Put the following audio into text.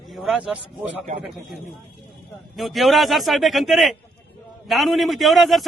Devaraj us Bose ಹಾಕೊಡ್ಬೇಕಂತೀರಿ ನೀವು. ನೀವು Devaraj us ಆಗ್ಬೇಕಂತೀರಿ. ನಾನು ನಿಮ್ಗೆ ದೇವರಾಜ್ ಅರ್ಸ್.